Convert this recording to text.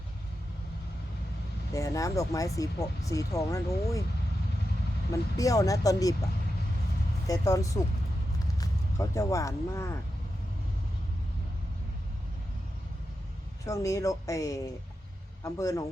แต่น้ำดอกไม้สีทองนั่นโอ้ย มันเปรี้ยวนะตอนดิบอะ แต่ตอนสุก เขาจะหวานมาก ช่วงนี้ อำเภอหนอง